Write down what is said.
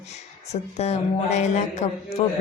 ಸುತ್ತ ಮೋಡ ಎಲ್ಲ ಕಪ್ಪು.